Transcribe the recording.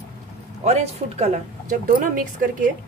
Orange food colour. जब दोनों mix करके।